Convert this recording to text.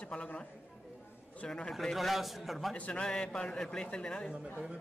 Para lo que no es. Eso no es el Al otro lado es normal. Eso no es para el playstyle de nadie.